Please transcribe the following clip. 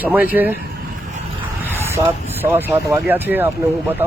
સમય છે 7, 7:15 વાગ્યા છે. આપને હું બતાવું.